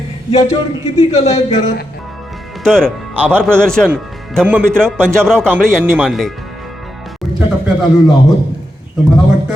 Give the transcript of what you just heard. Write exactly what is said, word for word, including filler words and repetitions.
याच्यावर किती कला आहेत घरात. तर आभार प्रदर्शन धम्ममित्र पंजाबराव कांबळे यांनी मांडले. पुढच्या टप्प्यात आलेलो आहोत, तर मला वाटतं.